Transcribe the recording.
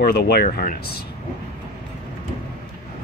the wire harness.